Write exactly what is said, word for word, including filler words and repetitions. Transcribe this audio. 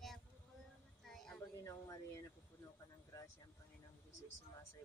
Aba Ginoong Maria, napupuno ka ng grasya, ang Panginoong Diyos ay sumasa.